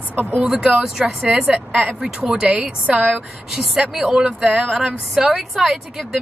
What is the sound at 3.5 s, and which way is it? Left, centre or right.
A woman's voice, centre.